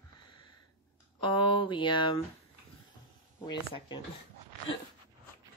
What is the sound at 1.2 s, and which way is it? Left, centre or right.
Speech, centre.